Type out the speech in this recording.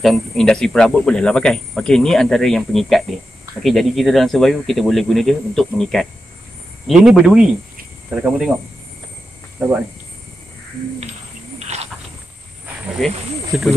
Macam industri perabot bolehlah pakai. Okey, ni antara yang pengikat dia. Okey, jadi kita dalam survival kita boleh guna dia untuk mengikat. Dia ni berduri. Kalau kamu tengok. Nampak ni. Okey.